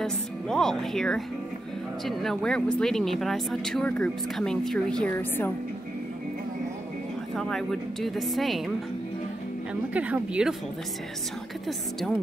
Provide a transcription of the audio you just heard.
This wall here. Didn't know where it was leading me, but I saw tour groups coming through here, so I thought I would do the same. And look at how beautiful this is. Look at the stone.